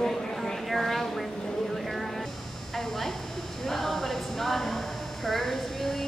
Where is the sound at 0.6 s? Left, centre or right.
Centre.